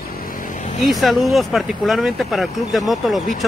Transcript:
Y saludos particularmente para el Club de Moto Los Bichos.